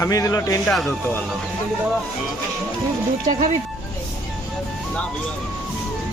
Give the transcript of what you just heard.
থামিয়ে দিল ট্রেনটা, আর ধরতে পারলাম না। দুধ চা খাবি?